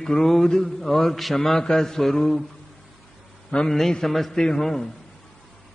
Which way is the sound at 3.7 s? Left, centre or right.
Centre.